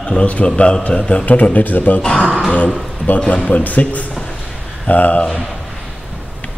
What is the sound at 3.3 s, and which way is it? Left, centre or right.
A man's voice, left.